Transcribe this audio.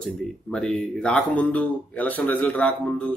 వచ్చింది. మరి రాకముందు, ఎలక్షన్ రిజల్ట్ రాకముందు.